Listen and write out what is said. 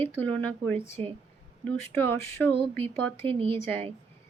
তুলনা করেছে। দুষ্ট অশ্বও বিপথে নিয়ে যায়।